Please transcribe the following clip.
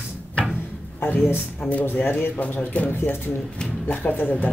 Aries, amigos de Aries, vamos a ver qué energías tienen las cartas del tarot.